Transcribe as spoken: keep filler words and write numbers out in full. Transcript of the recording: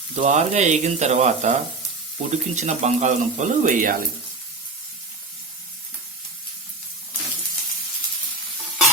ద్వారగా వేగిన తర్వాత ఉడికించిన బంగాళదుంపలు వేయాలి.